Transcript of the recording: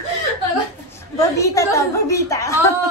Babita to, babita. Oh.